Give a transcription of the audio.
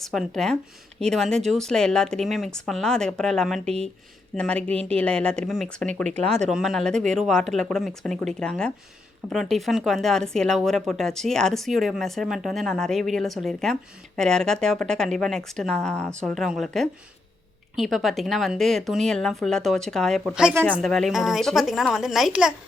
பண்ணுறேன். இது வந்து ஜூஸில் எல்லாத்துலேயுமே மிக்ஸ் பண்ணலாம். அதுக்கப்புறம் லெமன் டீ, இந்த மாதிரி க்ரீன் டீயில் எல்லாத்துலேயுமே மிக்ஸ் பண்ணி குடிக்கலாம். அது ரொம்ப நல்லது. வெறும் வாட்டரில் கூட மிக்ஸ் பண்ணி குடிக்கிறாங்க. அப்புறம் டிஃபனுக்கு வந்து அரிசி எல்லாம் ஊற போட்டாச்சு. அரிசியுடைய மெஷர்மெண்ட் வந்து நான் நிறைய வீடியோவில் சொல்லியிருக்கேன். வேறு யாருக்கா தேவைப்பட்டால் கண்டிப்பாக நெக்ஸ்ட்டு நான் சொல்கிறேன் உங்களுக்கு. இப்போ பார்த்திங்கன்னா வந்து துணியெல்லாம் ஃபுல்லாக துவைச்சி காய போட்டாச்சு. அந்த வேலையும் முடிஞ்சுச்சு. இப்போ பார்த்தீங்கன்னா நான் வந்து நைட்டில்.